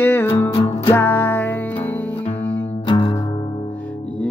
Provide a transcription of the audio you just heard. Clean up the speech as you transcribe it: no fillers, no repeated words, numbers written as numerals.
You've died.